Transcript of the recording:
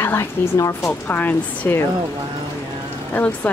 I like these Norfolk pines too. Oh, wow, yeah. That looks